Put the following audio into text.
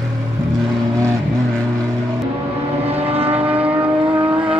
(no speech)